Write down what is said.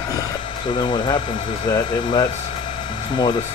So then what happens is that it lets some more of the